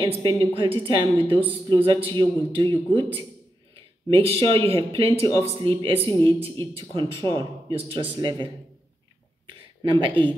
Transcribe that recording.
And spending quality time with those closer to you will do you good. Make sure you have plenty of sleep as you need it to control your stress level. Number 8.